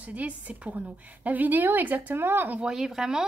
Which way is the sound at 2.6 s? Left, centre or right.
Centre.